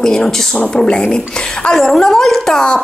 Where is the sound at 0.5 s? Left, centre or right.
Left.